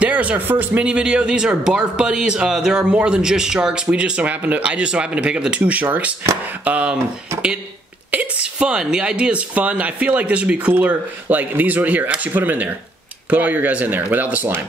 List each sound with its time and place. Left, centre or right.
0.0 s speech: right
2.8 s speech: centre
8.1 s speech: right